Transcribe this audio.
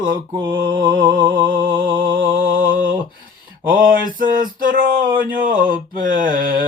Ой, сестроню.